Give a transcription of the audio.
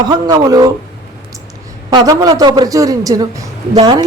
అభంగములు పదములతో ప్రచురించెను. దాని.